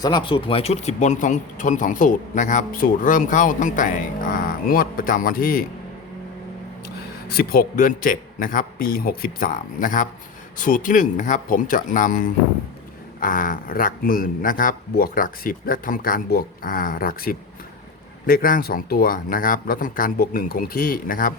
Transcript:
สำหรับสูตรหวยชุด 10 บน2ชน 2 สูตรนะครับ สูตรเริ่มเข้าตั้งแต่ งวดประจำวันที่ 16 เดือน 7 นะครับ ปี 63 นะครับ สูตรที่ 1 นะครับ ผมจะนำ หลักหมื่นนะครับ บวกหลัก 10 และทำการบวกหลัก 10 เลขล่าง 2 ตัวนะครับ แล้วทำการบวก 1 คงที่นะครับ